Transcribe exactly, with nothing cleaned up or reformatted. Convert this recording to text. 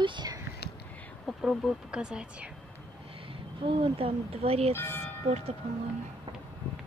Попробую показать. Вон там дворец спорта, по-моему.